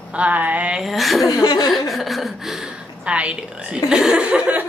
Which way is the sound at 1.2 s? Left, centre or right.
Left.